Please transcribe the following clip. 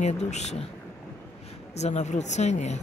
Duszy, za nawrócenie.